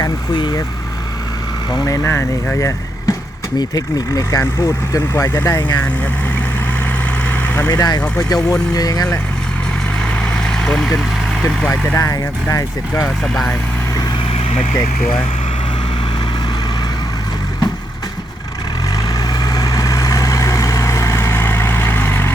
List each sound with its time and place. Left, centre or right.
1.7 s speech: left
2.6 s vehicle: left
3.6 s speech: left
4.2 s speech: left
5.5 s speech: left
7.3 s vehicle: centre
7.7 s speech: left
10.2 s vehicle: centre
11.9 s speech: left
19.0 s vehicle: left